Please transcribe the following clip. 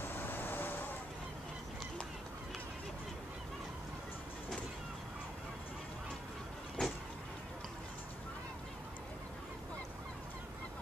(no speech)